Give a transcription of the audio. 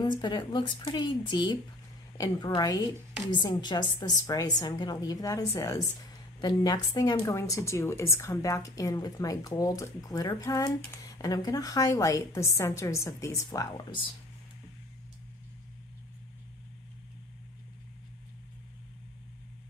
But it looks pretty deep and bright using just the spray, so I'm gonna leave that as is. The next thing I'm going to do is come back in with my gold glitter pen, and I'm gonna highlight the centers of these flowers.